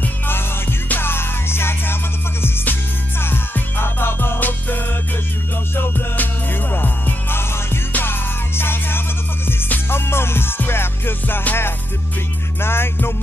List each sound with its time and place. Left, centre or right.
0.0 s music: left